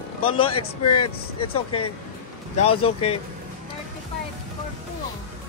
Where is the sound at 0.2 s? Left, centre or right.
Centre.